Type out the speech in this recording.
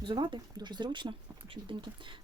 Взувати дуже зручно, чобітенькі.